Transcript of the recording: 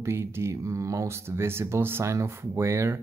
Be the most visible sign of wear.